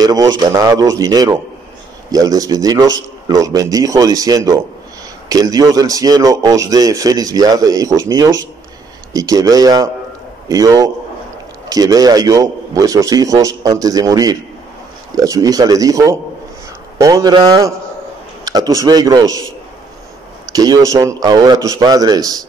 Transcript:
Siervos, ganados, dinero. Y al despedirlos, los bendijo diciendo: que el Dios del cielo os dé feliz viaje, hijos míos, y que vea yo vuestros hijos antes de morir. Y a su hija le dijo: honra a tus suegros, que ellos son ahora tus padres.